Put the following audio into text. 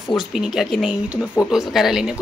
Force भी नहीं किया कि नहीं तुम्हें फ़ोटोज़ वगैरह लेने।